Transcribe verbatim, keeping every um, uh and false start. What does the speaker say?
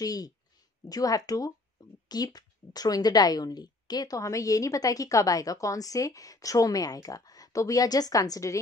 Three, you have to keep throwing the die only. Okay, तो हमें ये नहीं पता है कि कब आएगा, कौन से थ्रो में आएगा, तो we are just considering.